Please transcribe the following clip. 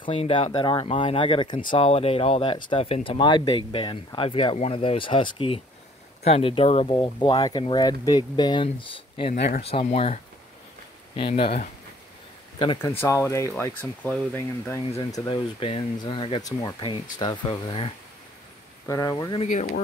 Cleaned out that aren't mine. I got to consolidate all that stuff into my big bin. I've got one of those Huskee kind of durable black and red big bins in there somewhere. And gonna consolidate like some clothing and things into those bins. And I got some more paint stuff over there. But we're gonna get it